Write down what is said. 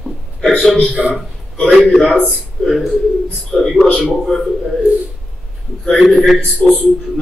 Ta książka kolejny raz sprawiła, że mogłem Ukrainę w jakiś sposób.